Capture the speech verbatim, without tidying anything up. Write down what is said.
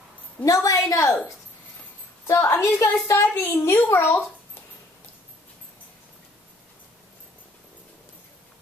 Nobody knows. So I'm just gonna start the new world.